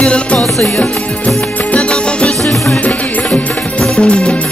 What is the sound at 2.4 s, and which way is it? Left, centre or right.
Music, centre.